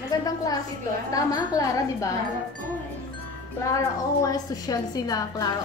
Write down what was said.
Magandang klase to. Tama, Clara, di ba? Clara OS. Social sila. Clara.